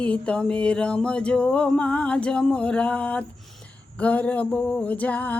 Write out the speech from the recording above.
તમે રમજો માં જમરાત. ગરબો.